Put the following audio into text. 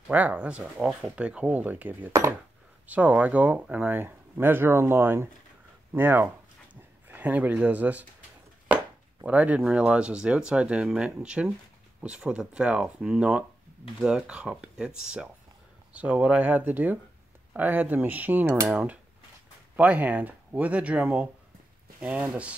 Wow, that's an awful big hole they give you too. So I go and I measure online. Now, if anybody does this, what I didn't realize was the outside dimension was for the valve, not the cup itself. So what I had to do, I had to machine around by hand with a Dremel and a